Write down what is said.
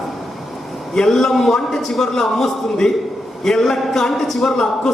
ఎల్లమ్మ అంటే చివర్లో అమ్మ వస్తుంది, ఎల్లక్క అంటే చివర్లో అక్క.